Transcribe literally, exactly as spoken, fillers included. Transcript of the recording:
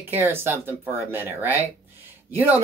Care of something for a minute, right? You don't